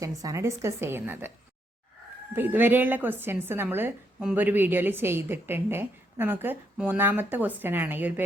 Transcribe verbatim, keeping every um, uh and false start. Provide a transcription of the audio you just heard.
ആണ് ഡിസ്കസ് ചെയ്യുന്നത്. അപ്പോൾ ഇതുവരെയുള്ള ക്വസ്റ്റ്യൻസ് നമ്മൾ മുമ്പൊരു വീഡിയോയിൽ ചെയ്തിട്ടുണ്ട്. നമുക്ക് മൂന്നാമത്തെ ക്വസ്റ്റ്യൻ ആണ് ഈ ഒരു.